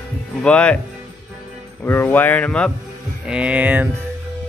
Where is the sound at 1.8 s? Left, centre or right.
Centre.